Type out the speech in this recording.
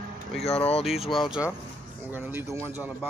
We got all these welds up. We're going to leave the ones on the bottom.